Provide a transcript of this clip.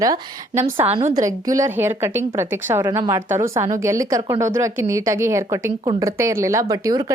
ನಮ್ಮ ಸಾನುದ್ regular hair cutting Pratiksha ಅವರನ್ನ ಮಾಡ್ತಾರು. ಸಾನುಗೆ ಎಲ್ಲಿ ಕರ್ಕೊಂಡು ಹೋದ್ರು ಆಕಿ ನೀಟಾಗಿ ಹೇರ್ ಕಟಿಂಗ್ ಕುಂಡಿರ್ತೇ ಇರಲಿಲ್ಲ. ಬಟ್ ಇವ್ರ.